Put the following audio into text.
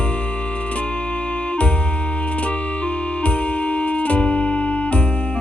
(no speech)